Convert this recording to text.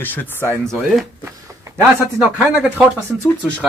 Geschütz sein soll. Ja, es hat sich noch keiner getraut, was hinzuzuschreiben.